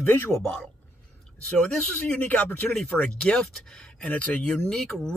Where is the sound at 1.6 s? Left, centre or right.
Centre.